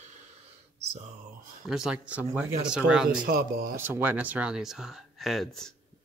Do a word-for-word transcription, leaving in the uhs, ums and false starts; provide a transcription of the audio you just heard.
So there's like some wetness around these hub off. There's some wetness around these heads.